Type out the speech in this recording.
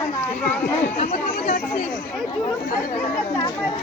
যাচ্ছি।